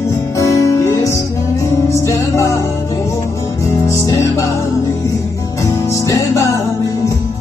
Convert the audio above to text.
Yes, stand by me. Stand by me. Stand by me.